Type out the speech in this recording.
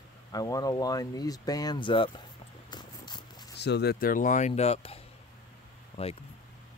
I want to line these bands up so that they're lined up like